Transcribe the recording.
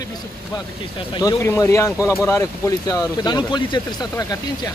Trebuie să vadă chestia asta. Tot primăria în colaborare cu poliția rutieră. Păi, dar nu poliția trebuie să atragă atenția?